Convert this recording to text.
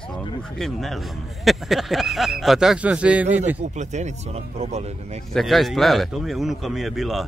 Muškim ne znam. Pa tako smo se i mi. U pletenicu onak probali ili neke. Se kaj splele? To mi je, unuka mi je bila.